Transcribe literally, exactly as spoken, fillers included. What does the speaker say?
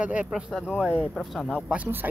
É profissional, é profissional, quase que não saiu.